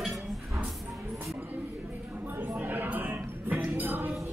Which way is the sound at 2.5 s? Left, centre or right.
Right.